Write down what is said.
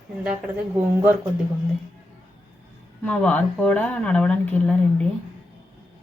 ఇందాకడది గోంగూర కొద్దిగా ఉంది. మా వారు కూడా నడవడానికి వెళ్ళారండి.